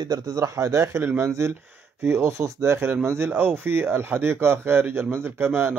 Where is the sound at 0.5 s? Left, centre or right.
Right.